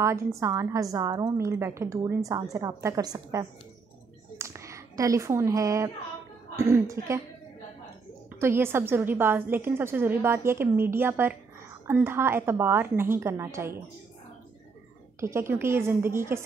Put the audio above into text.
आज इंसान हज़ारों मील बैठे दूर इंसान से राब्ता कर सकता है, टेलीफोन है, ठीक है। तो ये सब ज़रूरी बात, लेकिन सबसे ज़रूरी बात यह है कि मीडिया पर अंधा एतबार नहीं करना चाहिए, ठीक है, क्योंकि ये ज़िंदगी के।